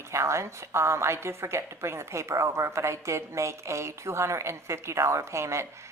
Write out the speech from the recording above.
Challenge. I did forget to bring the paper over, but I did make a $250 payment.